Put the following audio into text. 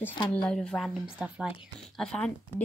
Just found a load of random stuff. Like, I found